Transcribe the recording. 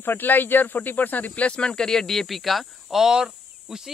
Fertiliser 40% replacement करिए DAP का, और उसी।